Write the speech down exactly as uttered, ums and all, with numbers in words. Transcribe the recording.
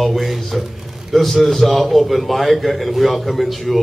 Always. This is our open mic, and we are coming to you.